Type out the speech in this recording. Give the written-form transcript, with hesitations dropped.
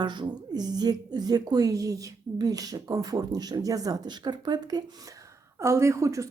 З якої їй більше комфортніше в'язати шкарпетки. Але хочу